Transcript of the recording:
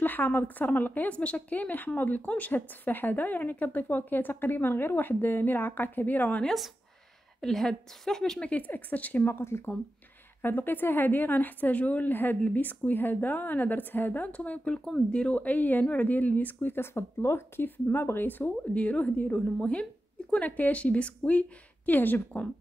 الحامض أكثر من القياس باش هكا ما يحمض لكمش هاد التفاح هذا، يعني كتضيفوا هكا تقريبا غير واحد ملعقة كبيرة ونصف لهاد التفاح باش ما كيتاكسدش كما قلت لكم. هاد الوقيته هادي غنحتاجوا لهاد البسكوي هذا، أنا درت هذا، نتوما يمكن لكم ديروا اي نوع ديال البسكوي كتفضلوه كيف ما بغيتو ديروه، المهم يكون هكايا شي بسكوي كيعجبكم.